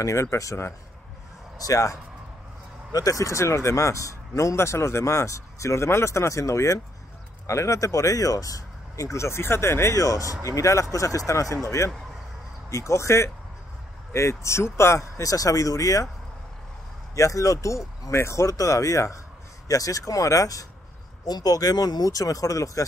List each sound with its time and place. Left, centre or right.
0.0 s speech: left
1.6 s speech: left
2.9 s speech: left
4.6 s speech: left
10.4 s speech: left
15.0 s speech: left
17.1 s speech: left
21.4 s speech: left